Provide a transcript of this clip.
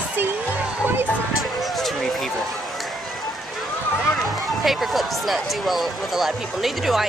See? Why is it too many people? Paperclip does not do well with a lot of people. Neither do I.